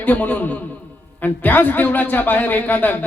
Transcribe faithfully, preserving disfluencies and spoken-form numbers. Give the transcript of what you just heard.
म्हणून आणि त्याच देवळाच्या बाहेर एखादा.